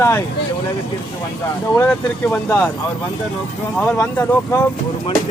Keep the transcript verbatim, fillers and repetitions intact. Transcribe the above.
இந்த உலகத்திற்கு வந்தார். இந்த உலகத்திற்கு வந்தார். அவர் வந்த நோக்கம் அவர் வந்த நோக்கம் ஒரு மனித.